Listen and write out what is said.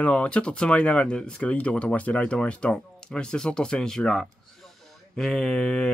ちょっと詰まりながらですけど、いいとこ飛ばしてライト前ヒット。そしてソト選手が、